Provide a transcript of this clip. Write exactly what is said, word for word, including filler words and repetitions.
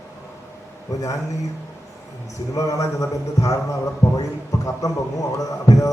അപ്പോൾ ഞാൻ ഈ സിനിമ കാണാൻ ചെന്നപ്പോൾ എന്റെ ധാരണ അവിടെ പുറകിൽ ഇപ്പോൾ കർട്ടൻ പൊങ്ങും, അവിടെ അഭിനേതാ.